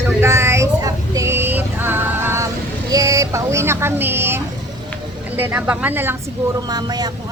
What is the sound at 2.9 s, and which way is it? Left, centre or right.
Speech, centre.